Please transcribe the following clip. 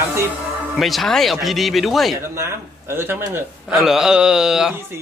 30 ไม่ใช่เอา PD ไปด้วย แต่ดำน้ำเออช่างแม่งเถอะ เอาเหรอเออ PD